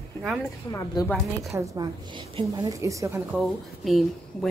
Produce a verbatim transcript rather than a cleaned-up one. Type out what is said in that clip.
Now I'm looking for my blue bonnet because my pink bonnet is still kind of cold. I mean, wet.